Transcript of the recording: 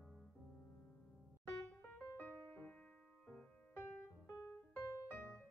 (no speech)